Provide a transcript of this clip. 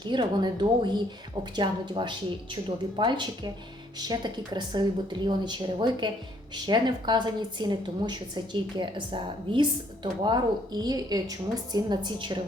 Шкіра, вони довгі, обтягнуть ваші чудові пальчики. Ще такі красиві ботильйони черевики, ще не вказані ціни, тому що це тільки за віз товару і чомусь цін на ці черевики.